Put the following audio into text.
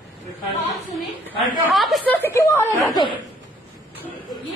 बात सुने, आप इस तरह से क्यों आ रहे हैं घर पे?